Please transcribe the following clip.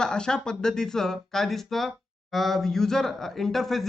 अशा पद्धतीचं काय दिसतं? User interface.